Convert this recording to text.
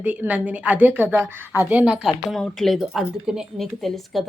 నందిని, అదే కదా, అదే నాకు అర్థం అవ్వట్లేదు. అందుకనే నీకు తెలుసు కదా.